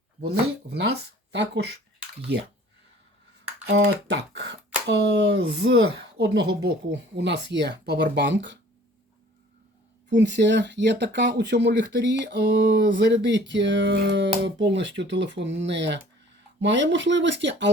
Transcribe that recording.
Вони в нас також є. Так, з одного боку у нас є павербанк. Функція є така у цьому ліхтарі. Зарядити повністю телефон не має можливості, але